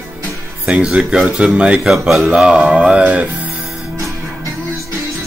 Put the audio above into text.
Things that go to make up a life.